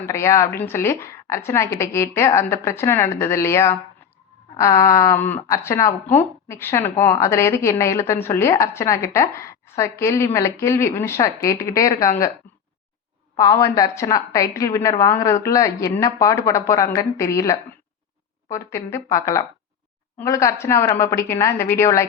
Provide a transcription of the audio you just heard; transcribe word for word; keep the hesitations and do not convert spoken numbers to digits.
பண்ணுறியா அப்படின்னு சொல்லி அர்ச்சனா கிட்ட கேட்டு அந்த பிரச்சனை நடந்தது இல்லையா அர்ச்சனாவுக்கும் நிக்ஷனுக்கும், அதில் எதுக்கு என்ன இழுத்துன்னு சொல்லி அர்ச்சனா கிட்ட ச கேள்வி மேலே கேள்வி வினுஷா கேட்டுக்கிட்டே இருக்காங்க. பாவம் இந்த அர்ச்சனா டைட்டில் வின்னர் வாங்குறதுக்குள்ளே என்ன பாடுபட போகிறாங்கன்னு தெரியல, பொறுத்திருந்து பார்க்கலாம். உங்களுக்கு அர்ச்சனாவை ரொம்ப பிடிக்கும்னா இந்த வீடியோவை லைக்.